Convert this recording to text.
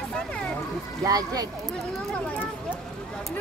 Gelecek.